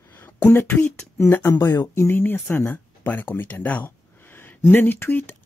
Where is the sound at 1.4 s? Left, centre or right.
Left.